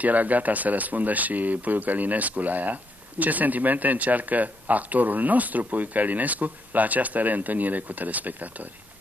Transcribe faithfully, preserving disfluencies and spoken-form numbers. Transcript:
Era gata să răspundă și Puiu Călinescu la ea. Ce sentimente încearcă actorul nostru, Puiu Călinescu, la această reîntâlnire cu telespectatorii?